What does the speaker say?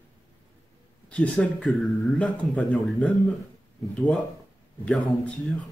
qui est celle que l'accompagnant lui-même doit garantir.